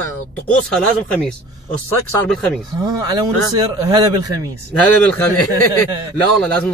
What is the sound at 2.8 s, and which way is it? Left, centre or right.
Speech, centre.